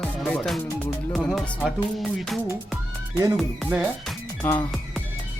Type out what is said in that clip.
బేతాళ గుడిలో కనిపిస్తుంది. అటు ఇటు ఏనుగులు ఉన్నాయా? ఆ.